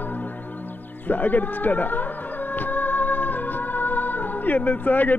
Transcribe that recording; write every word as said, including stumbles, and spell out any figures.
சாகடிச்சிட்டடா, என்ன சாக.